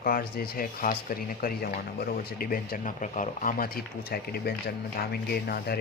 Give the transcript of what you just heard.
જે છે ખાસ કરીને કરી જવાના, બરોબર છે? ડિબેન્ચરના પ્રકારો આમાંથી જ પૂછાય કે ડિબેન્ચરના જામીનગીરીના આધારે.